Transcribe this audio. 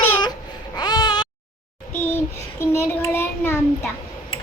তিন, তিনের ঘরের নামটা।